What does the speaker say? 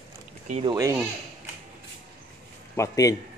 Key doing មកទាញ។